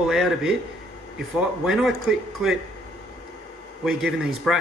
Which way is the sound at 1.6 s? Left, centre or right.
Centre.